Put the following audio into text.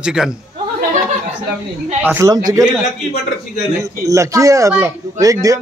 Chicken, Aslam chicken. Lucky butter chicken है। Lucky है मतलब एक।